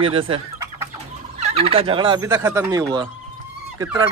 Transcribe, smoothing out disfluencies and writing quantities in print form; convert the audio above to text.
जैसे इनका झगड़ा अभी तक खत्म नहीं हुआ। कितना।